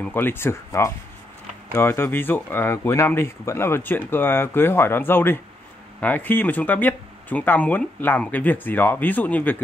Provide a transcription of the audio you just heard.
Có lịch sử đó. Rồi tôi ví dụ cuối năm đi, vẫn là chuyện cưới hỏi đón dâu đi. Đấy, khi mà chúng ta biết chúng ta muốn làm một cái việc gì đó, ví dụ như việc.